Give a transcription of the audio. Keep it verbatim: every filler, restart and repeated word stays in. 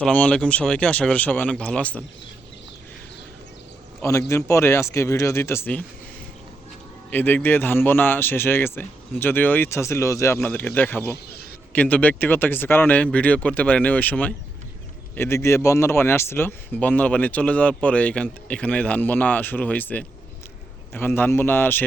আসসালামু আলাইকুম সবাইকে, আশা করি সবাই অনেক ভালো আছেন। অনেকদিন পরে আজকে ভিডিও দিতেছি। এই দিক দিয়ে ধান বোনা শেষ হয়ে গেছে, যদিও ইচ্ছা ছিল যে আপনাদেরকে দেখাবো, কিন্তু ব্যক্তিগত কিছু কারণে ভিডিও করতে পারিনি ওই সময়। এদিক দিয়ে বন্যার পানি আসছিল, বন্যার পানি চলে যাওয়ার পরে এখান এখানে ধান বোনা শুরু হয়েছে। এখন ধান বোনা শেষ।